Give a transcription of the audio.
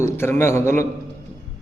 திறமையாக இருந்தாலும்.